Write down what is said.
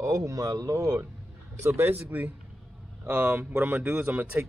Oh my Lord. So basically, what I'm going to do is I'm going to take